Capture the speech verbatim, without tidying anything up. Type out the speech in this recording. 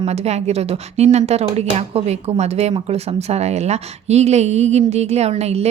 ಮದುವೆ ಆಗಿರೋದು. ನಿನ್ನಂಥ ರೌಡಿಗೆ ಯಾಕೋ ಬೇಕು ಮದುವೆ, ಮಕ್ಕಳು, ಸಂಸಾರ ಎಲ್ಲ? ಈಗಲೇ ಈಗಿಂದೀಗಲೇ ಅವಳನ್ನ ಇಲ್ಲೇ.